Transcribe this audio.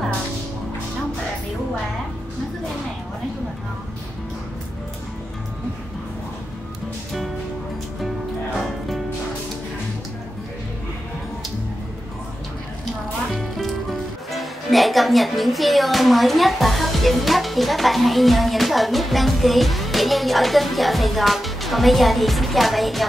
Nó không phải là béo quá, nó cứ thế nào, nói chung là ngon. Ngon quá. Để cập nhật những video mới nhất và hấp dẫn nhất thì các bạn hãy nhớ nhấn vào nút đăng ký để theo dõi kênh Chợ Sài Gòn. Còn bây giờ thì xin chào và hẹn gặp.